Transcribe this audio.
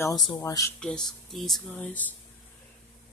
Also watch these guys.